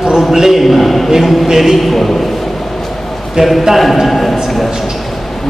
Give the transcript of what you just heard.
Problema e un pericolo per tanti pezzi della società.